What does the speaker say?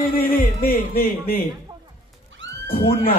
นี่นี่นี่นี่นี่ คุณน่ะ